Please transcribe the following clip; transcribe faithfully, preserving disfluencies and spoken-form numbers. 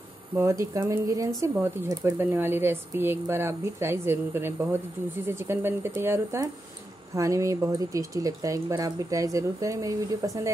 बहुत ही कम इंग्रेडिएंट से बहुत ही झटपट बनने वाली रेसिपी, एक बार आप भी ट्राई ज़रूर करें। बहुत ही जूसी से चिकन बन के तैयार होता है, खाने में ये बहुत ही टेस्टी लगता है। एक बार आप भी ट्राई ज़रूर करें। मेरी वीडियो पसंद आए।